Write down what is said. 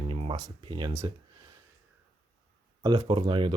Masę pieniędzy. Ale w porównaniu do